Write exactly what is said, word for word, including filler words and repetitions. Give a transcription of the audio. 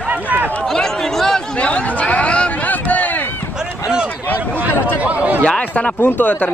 Ya están a punto de terminar.